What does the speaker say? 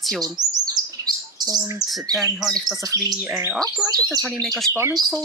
Und dann habe ich das ein bisschen angeschaut, das habe ich mega spannend gefunden.